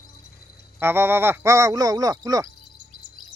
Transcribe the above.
வா வா வா வா வா வா, உள்ள வா, உள்ள வா, உள்ள வா.